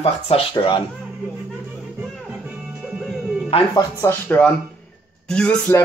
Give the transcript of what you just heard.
Einfach zerstören. Einfach zerstören. Dieses Level.